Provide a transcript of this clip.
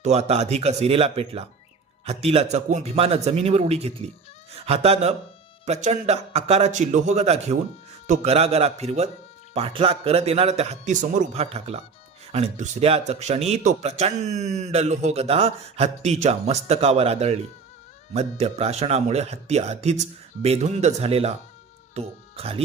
तो आता अधिकच इरेला पेटला. हत्तीला चकवून भीमानं जमिनीवर उडी घेतली. हातानं प्रचंड आकाराची लोहगदा घेऊन तो गरागरा फिरवत पाठलाग करत येणाऱ्या त्या हत्तीसमोर उभा ठाकला आणि दुसऱ्याच क्षणी तो प्रचंड लोहगदा हत्तीच्या मस्तकावर आदळली. मद्यप्राशनामुळे हत्ती आधीच बेधुंद झालेला तो खाली.